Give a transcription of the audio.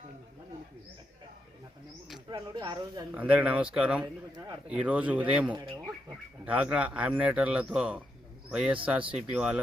అందరికీ నమస్కారం. ఈరోజు ఉదయం డ్వాక్రా యామినేటర్లతో వైఎస్ఆర్సీపీ వాళ్ళు.